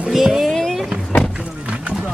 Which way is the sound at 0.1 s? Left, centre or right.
Centre.